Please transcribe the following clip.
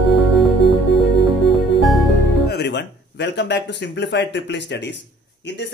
Hello everyone, welcome back to Simplified Triple E Studies. In this